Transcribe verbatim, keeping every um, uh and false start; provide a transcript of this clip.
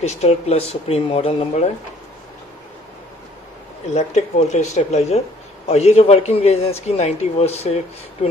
Crystal plus supreme model number है, electric voltage stabiliser. और ये जो वर्किंग रेंज है इसकी नाइन्टी वोल्ट से टू।